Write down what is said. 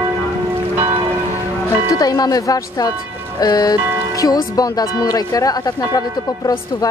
Tutaj mamy warsztat Q z Bonda z Moonrakera, a tak naprawdę to po prostu